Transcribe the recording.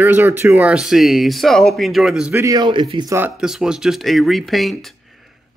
Here's our 2RC. So I hope you enjoyed this video. If you thought this was just a repaint,